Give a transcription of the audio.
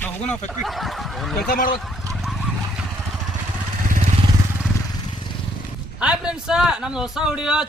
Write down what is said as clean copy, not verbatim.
ನಾವು ಹೋಗೋಣ ಫ್ಯಾಕ್ಟ್ರಿ, ಕೆಲಸ ಮಾಡ್ಬೇಕು. ಹಾಯ್ ಫ್ರೆಂಡ್ಸ್, ನಮ್ದು ಹೊಸ ವಿಡಿಯೋ.